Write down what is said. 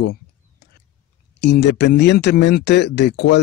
Independientemente de cuál.